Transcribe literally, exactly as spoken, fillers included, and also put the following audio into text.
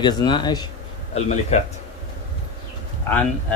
قزنائش الملكات عن.